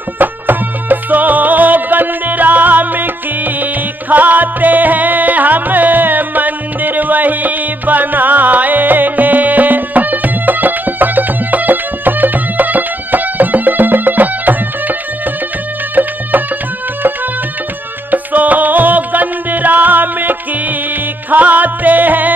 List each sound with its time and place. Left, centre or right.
0.2 s music: right
18.1 s music: right